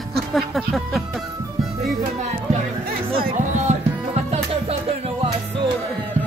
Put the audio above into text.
Superman. Oh, I don't know what I saw there.